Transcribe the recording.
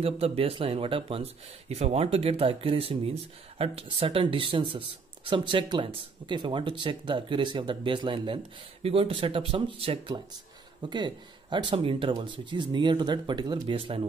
Up the baseline, what happens if I want to get the accuracy means at certain distances, some check lines. Okay, if I want to check the accuracy of that baseline length, we're going to set up some check lines, okay, at some intervals which is near to that particular baseline.